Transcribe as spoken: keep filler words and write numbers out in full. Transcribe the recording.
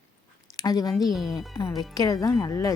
அது வந்து வைக்கிறது தான் நல்லது.